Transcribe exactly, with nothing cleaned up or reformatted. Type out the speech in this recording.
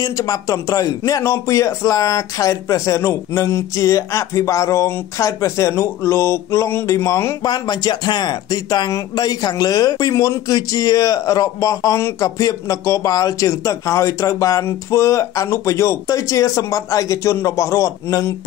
មានច្បាប់ត្រឹមត្រូវ។ អ្នកនាំពាក្យសាលាខេត្តព្រះសីហនុ និងជាអភិបាលរងខេត្តព្រះសីហនុ លោកឡុងឌីម៉ង់ បានបញ្ជាក់ថា ទីតាំងដីខាងលើពីមុនគឺជារបស់អង្គភាពនគរបាលជើងទឹក ហើយត្រូវបានធ្វើអនុបយោគទៅជាសម្បត្តិឯកជនរបស់រដ្ឋ និង